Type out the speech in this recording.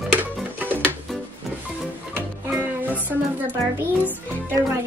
And some of the Barbies, they're ready.